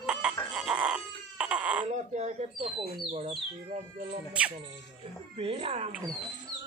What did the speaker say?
पेला क्या है कि तो कोई नहीं बड़ा पेला जला।